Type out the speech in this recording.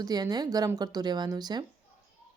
સુધી એને ગરમ કરતું રહેવાનું છે.